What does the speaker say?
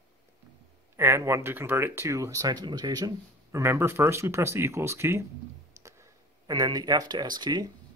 and wanted to convert it to scientific notation, remember first we press the equals key, and then the F to S key.